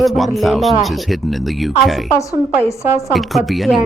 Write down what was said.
One thousands is hidden in the UK. आजपासून पैसा, It could be संपत्ती.